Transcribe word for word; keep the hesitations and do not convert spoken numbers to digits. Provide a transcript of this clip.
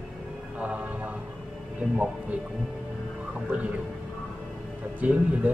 À, linh mục thì cũng không có nhiều, thời chiến thì đến.